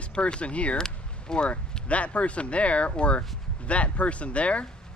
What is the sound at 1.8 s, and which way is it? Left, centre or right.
Speech, left.